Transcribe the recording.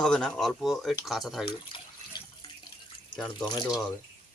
হবে না, অল্প একটু কাঁচা থাকবে, কারণ দমে দেওয়া হবে।